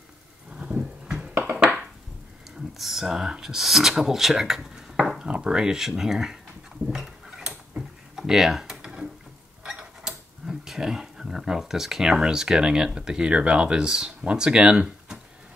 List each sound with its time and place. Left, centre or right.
0.6 s a sound: centre
2.8 s speech: centre
5.2 s speech: centre
6.9 s a sound: centre
9.6 s tick-tock: centre
10.0 s speech: centre